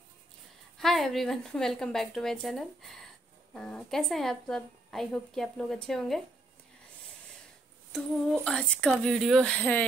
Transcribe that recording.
Hi everyone, welcome back to my channel. कैसे हैं आप सब? I hope कि आप लोग अच्छे होंगे। तो आज का वीडियो है।